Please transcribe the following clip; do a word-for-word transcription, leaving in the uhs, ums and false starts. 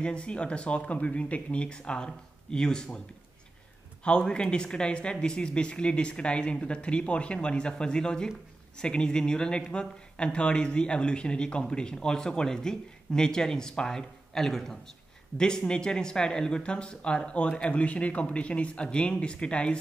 Or the soft computing techniques are useful. How we can discretize that? This is basically discretized into the three portion. One is a fuzzy logic, second is the neural network, and third is the evolutionary computation, also called as the nature inspired algorithms. This nature inspired algorithms are or evolutionary computation is again discretized.